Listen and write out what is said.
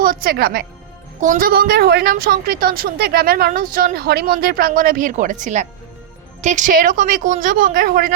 হচ্ছে গ্রামে। কুঞ্জভঙ্গের হরিনাম সংকীর্তন শুনতে গ্রামের মানুষজন হরিমন্দির প্রাঙ্গণে ভিড় করেছিলেন। ঠিক সেই রকমই কুঞ্জভঙ্গের হরিনাম।